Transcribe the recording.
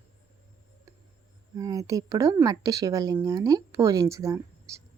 అయితే ఇప్పుడు మట్టి శివలింగాన్ని పూజించుదాం.